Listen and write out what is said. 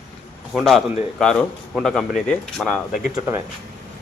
Honda అవుతుంది car, Honda కంపెనీది, మన దగ్గర చుట్టమే.